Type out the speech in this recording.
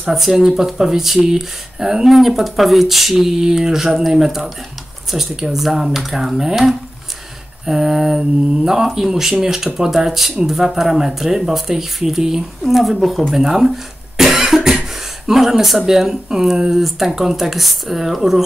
Spacja nie podpowie ci, no nie podpowie ci żadnej metody. Coś takiego zamykamy. No i musimy jeszcze podać dwa parametry, bo w tej chwili no wybuchłoby nam. Możemy sobie ten kontekst uruchomić.